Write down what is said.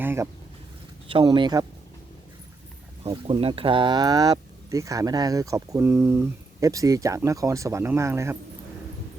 ให้กับ ช่องโมเมครับ ขอบคุณนะครับ ที่ขายไม่ได้คือขอบคุณ FC จากนครสวรรค์มากๆเลยครับ